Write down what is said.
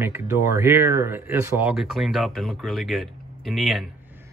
Make a door here. This will all get cleaned up and look really good in the end.